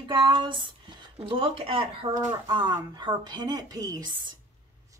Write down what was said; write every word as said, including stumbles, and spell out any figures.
You guys, look at her, um, her pennant piece.